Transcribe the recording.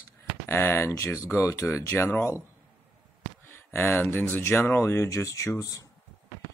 And just go to general, and in the general you just choose.